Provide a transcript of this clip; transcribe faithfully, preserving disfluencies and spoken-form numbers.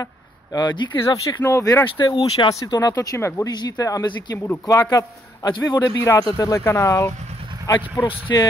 Díky za všechno, vyražte už, já si to natočím, jak odjíždíte, a mezi tím budu kvákat, ať vy odebíráte tenhle kanál, ať prostě.